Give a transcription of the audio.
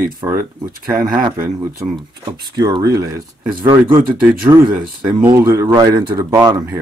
For it, which can happen with some obscure relays. It's very good that they drew this. They molded it right into the bottom here.